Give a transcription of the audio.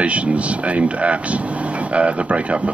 Aimed at the breakup.